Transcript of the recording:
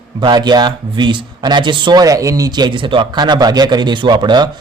ભાગ્યા 20 અને આ જે 100 રહ્યા એ નીચે આવી જશે, તો આખાના ભાગ્યા કરી દઈશું આપણે.